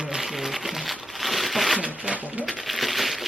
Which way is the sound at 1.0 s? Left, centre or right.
Centre.